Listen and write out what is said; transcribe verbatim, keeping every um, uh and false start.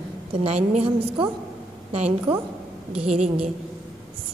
तो नाइन में हम इसको नाइन को घेरेंगे।